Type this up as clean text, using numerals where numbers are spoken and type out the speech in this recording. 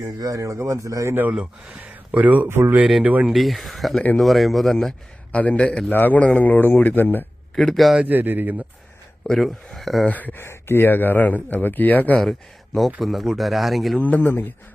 നിങ്ങൾക്ക് കാര്യങ്ങളൊക്കെ മനസ്സിലായിണ്ടാവുമല്ലോ. ഒരു ഫുൾ വേരിയന്റ് വണ്ടി എന്ന് പറയുമ്പോൾ തന്നെ അതിന്റെ എല്ലാ ഗുണഗണങ്ങളോടും കൂടി തന്നെ കിടുക്കാച്ചേരിയിരിക്കുന്ന ഒരു കിയ കാറാണ്. അപ്പോൾ കിയ കാറ് നോക്കുന്ന കൂട്ടുകാർ ആരെങ്കിലും ഉണ്ടെന്നുണ്ടെങ്കിൽ